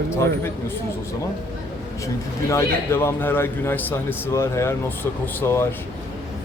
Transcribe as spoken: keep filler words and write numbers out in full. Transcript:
Takip etmiyorsunuz o zaman. Çünkü Günay'da devamlı her ay Günay sahnesi var, her Nosta Costa var.